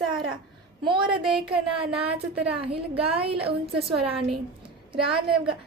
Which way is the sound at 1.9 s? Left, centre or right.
Right.